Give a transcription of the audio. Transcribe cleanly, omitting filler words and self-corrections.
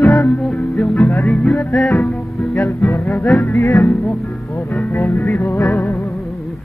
Hablando de un cariño eterno que al correr del tiempo por otro olvidó.